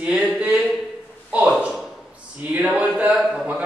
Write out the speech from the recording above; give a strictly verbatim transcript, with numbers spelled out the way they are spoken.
Siete, ocho. Sigue la vuelta, vamos a